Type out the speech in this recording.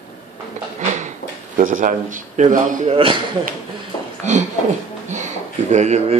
De 6 anys. Què tal, tio? I té aquí el.